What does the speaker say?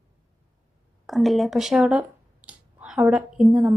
കണ്ടില്ലേ? പക്ഷെ അവിടെ ഇന്ന്.